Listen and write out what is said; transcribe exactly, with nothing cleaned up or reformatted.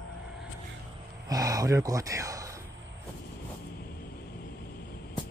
아, 어려울 것 같아요.